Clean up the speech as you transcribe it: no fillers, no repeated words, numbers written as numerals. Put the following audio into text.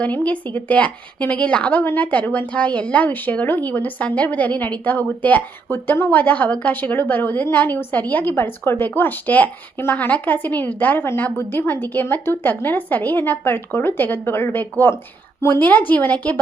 ನಿಮಗೆ ಸಿಗುತ್ತೆ. ನಿಮಗೆ ಲಾಭವನ್ನು ತರುವಂತಹ ಎಲ್ಲ ವಿಷಯಗಳು ಈ ಒಂದು ಸಂದರ್ಭದಲ್ಲಿ ನಡೀತಾ ಹೋಗುತ್ತೆ. ಉತ್ತಮವಾದ ಅವಕಾಶಗಳು ಬರುವುದನ್ನು ನೀವು ಸರಿಯಾಗಿ ಬಳಸ್ಕೊಳ್ಬೇಕು ಅಷ್ಟೇ. ನಿಮ್ಮ ಹಣಕಾಸಿನ ನಿರ್ಧಾರವನ್ನು ಬುದ್ಧಿವಂತಿಕೆ ಮತ್ತು ತಜ್ಞರ ಸಲಹೆಯನ್ನು ಪಡೆದುಕೊಂಡು ತೆಗೆದುಕೊಳ್ಬೇಕು. ಮುಂದಿನ ಜೀವನಕ್ಕೆ.